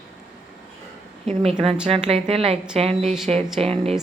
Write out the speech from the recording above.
ఇది మీకు నచ్చినట్లయితే లైక్ చేయండి, షేర్ చేయండి.